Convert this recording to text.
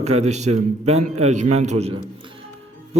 Kardeşlerim, ben Ercüment Hoca.